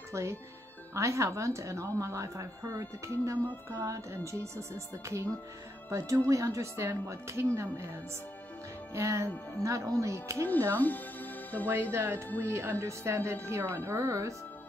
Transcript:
I haven't, and all my life I've heard the kingdom of God and Jesus is the King, but do we understand what kingdom is? And not only kingdom, the way that we understand it here on earth.